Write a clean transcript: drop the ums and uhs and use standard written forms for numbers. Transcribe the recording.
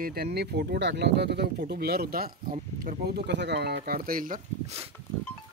त्यांनी फोटो टाकला होता, तर तो फोटो ब्लर होता. तर पाहू तो कसा काढता येईल तर.